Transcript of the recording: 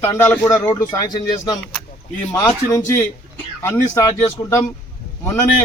తండాలు కూడా రోడ్లు శాంక్షన్ చేసినాం. ఈ మార్చి నుంచి అన్ని స్టార్ట్ చేసుకుంటాం. మొన్ననే.